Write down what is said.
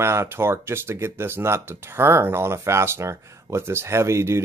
Amount of torque just to get this nut to turn on a fastener with this heavy duty.